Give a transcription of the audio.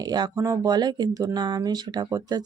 এখনও বলে, কিন্তু না, আমি সেটা করতে।